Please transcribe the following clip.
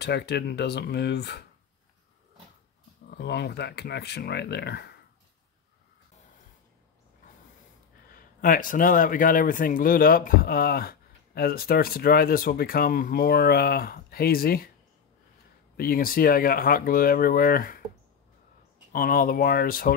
Protected and doesn't move along with that connection right there. Alright, so now that we got everything glued up, as it starts to dry, this will become more hazy. But you can see I got hot glue everywhere on all the wires.